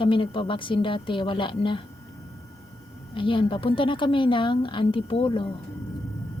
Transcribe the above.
Kami nagpa-vaccine dati, wala na. Ayan, papunta na kami ng Antipolo.